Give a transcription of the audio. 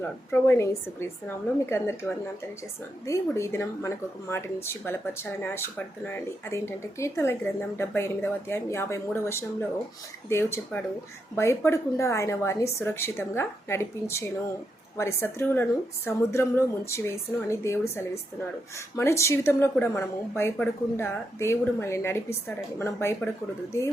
ప్రభు అయిన యేసుక్రీస్తు నామములో మీకు అందరికీ వందనాలు తెలియజేస్తున్నాను. దేవుడు ఈ దినం మనకు ఒక మాట నుంచి బలపరచాలని ఆశపడుతున్నాడండి. అదేంటంటే కీర్తనల గ్రంథం 78వ అధ్యాయం 53వ వచనంలో దేవుడు చెప్పాడు, భయపడకుండా ఆయన వారిని సురక్షితంగా నడిపించెను, వారి శత్రువులను సముద్రంలో ముంచివేసెను అని దేవుడు సెలవిస్తున్నాడు. మన జీవితంలో కూడా మనము భయపడకుండా దేవుడు మనల్ని నడిపిస్తాడండి. మనం భయపడకూడదు. దేవుడు.